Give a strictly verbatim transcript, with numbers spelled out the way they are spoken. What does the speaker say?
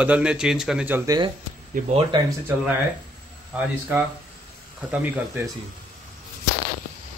बदलने चेंज करने चलते हैं। ये बहुत टाइम से चल रहा है, आज इसका ख़त्म ही करते हैं सीन।